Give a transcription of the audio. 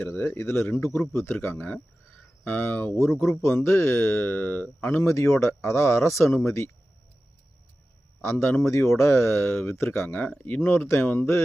இதில் 2 குரூப் விற்றுருக்காங்க. ஒரு குரூப் வந்து அனுமதியோட, அதாவது அரசு அனுமதி, அந்த அனுமதியோட விற்றுருக்காங்க. இன்னொருத்தன் வந்து